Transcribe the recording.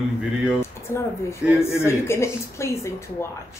Video. It's a lot of visuals, so you can. It's pleasing to watch.